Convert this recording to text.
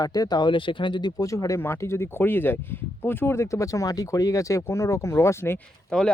কাটে, তাহলে সেখানে যদি প্রচুর হারে মাটি যদি খড়িয়ে যায়, প্রচুর দেখতে পাচ্ছ মাটি খড়িয়ে গেছে, কোনো রকম রস নেই, তাহলে।